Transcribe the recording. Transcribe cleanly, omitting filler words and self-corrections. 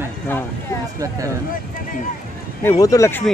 हाँ। उसकी बात कर रहे हो ना? नहीं, वो तो लक्ष्मी।